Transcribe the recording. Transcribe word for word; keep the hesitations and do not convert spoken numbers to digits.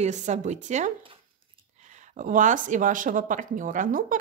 События вас и вашего партнера. Ну,